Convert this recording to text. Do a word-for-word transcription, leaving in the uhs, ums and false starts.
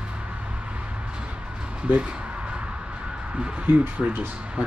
Big, huge fridges.